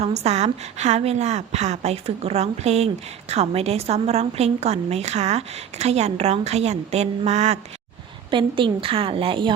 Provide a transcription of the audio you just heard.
อง3หาเวลาพาไปฝึกร้องเพลง เขาไม่ได้ซ้อมร้องเพลงก่อนไหมคะ ขยันร้องขยันเต้นมาก เป็นติ่งค่ะและยอ